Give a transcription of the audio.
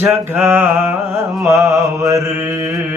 जगामावर.